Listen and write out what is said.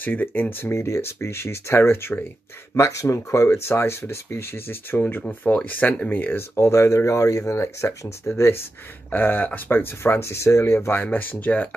To the intermediate species territory. Maximum quoted size for the species is 240 centimeters, although there are even exceptions to this. I spoke to Francis earlier via Messenger.